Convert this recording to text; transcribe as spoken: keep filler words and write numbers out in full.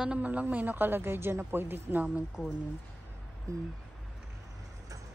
Sana man lang may nakalagay dyan na pwede namin kunin. Hmm.